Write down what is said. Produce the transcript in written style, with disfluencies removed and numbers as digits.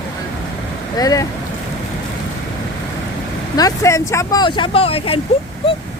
เลยเลย Not same shovel. Shovel I can ปุ๊บปุ๊บ.